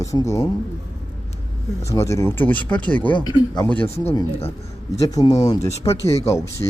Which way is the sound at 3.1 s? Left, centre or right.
Centre.